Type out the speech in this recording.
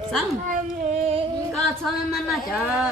Xong. Có sao mà nó chả.